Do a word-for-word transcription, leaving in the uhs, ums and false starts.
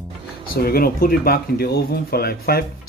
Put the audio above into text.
So we're gonna put it back in the oven for like five.